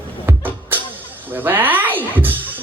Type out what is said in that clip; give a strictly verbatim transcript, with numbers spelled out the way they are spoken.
บ๊ายบาย.